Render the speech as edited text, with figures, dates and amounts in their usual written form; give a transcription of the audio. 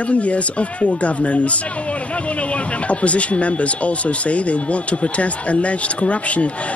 Years of poor governance. Opposition members also say they want to protest alleged corruption.